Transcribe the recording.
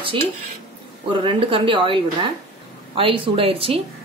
ஒரு 2 கரண்டி ஆயில் விடுறேன். ஆயில் சூடாயிருச்சு.